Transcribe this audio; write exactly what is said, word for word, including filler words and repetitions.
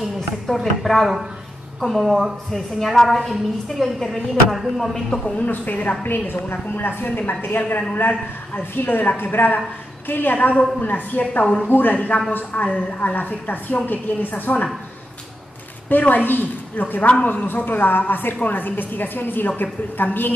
En el sector del Prado, como se señalaba, el ministerio ha intervenido en algún momento con unos pedraplenes o una acumulación de material granular al filo de la quebrada, que le ha dado una cierta holgura, digamos, al, a la afectación que tiene esa zona. Pero allí lo que vamos nosotros a hacer con las investigaciones y lo que también